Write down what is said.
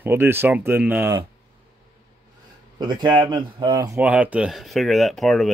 We'll do something for the cabin. We'll have to figure that part of